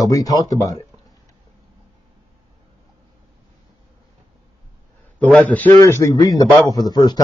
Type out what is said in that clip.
Nobody talked about it. Though after seriously reading the Bible for the first